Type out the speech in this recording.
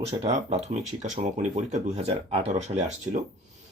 সেটা প্রাথমিক শিক্ষা সমাপনী পরীক্ষা 2018 সালে আসছিল।